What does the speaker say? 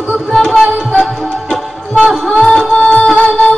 प्रवर्तक महामानव।